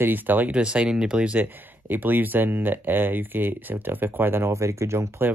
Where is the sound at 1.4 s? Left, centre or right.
Right.